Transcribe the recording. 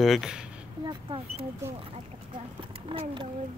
Look.